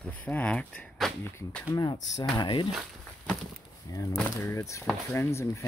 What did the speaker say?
The fact that you can come outside, and whether it's for friends and